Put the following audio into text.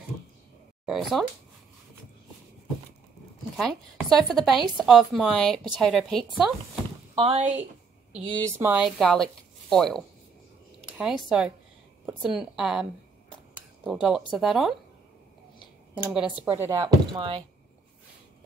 Goes on. Okay, so for the base of my potato pizza, I use my garlic oil. Okay, so put some little dollops of that on. Then I'm going to spread it out with my